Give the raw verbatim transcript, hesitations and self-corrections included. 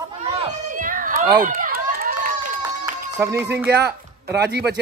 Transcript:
Out. सवनीत Singh गया, राजी बचे।